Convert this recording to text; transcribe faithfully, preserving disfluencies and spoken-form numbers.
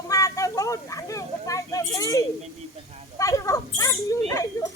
มาแต่พูดอันนี้ก็ไปแต่พี่ ไปรบกันอยู่ใน